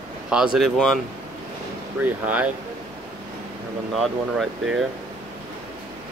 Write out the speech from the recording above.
Positive one, pretty high. I have another one right there.